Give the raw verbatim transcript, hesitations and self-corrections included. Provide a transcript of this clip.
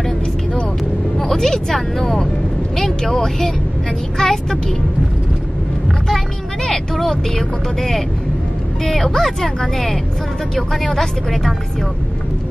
るんですけど、もうおじいちゃんの免許を変何返す時のタイミングで取ろうっていうことで、でおばあちゃんがねその時お金を出してくれたんですよ。